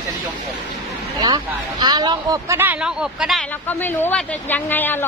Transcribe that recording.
จะนิยมอบ เหรอ ลองอบก็ได้ลองอบก็ได้เราก็ไม่รู้ว่าจะยังไงอร่อย